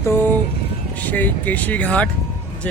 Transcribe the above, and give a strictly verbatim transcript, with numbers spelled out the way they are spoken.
তো সেই কেশিঘাট।